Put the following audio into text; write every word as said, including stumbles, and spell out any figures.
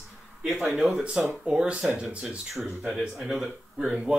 If I know that some or sentence is true, that is, I know that we're in one